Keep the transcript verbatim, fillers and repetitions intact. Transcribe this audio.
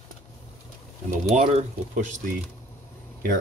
And the water will push the air